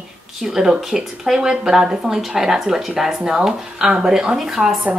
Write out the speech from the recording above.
Cute little kit to play with, but I'll definitely try it out to let you guys know. But it only costs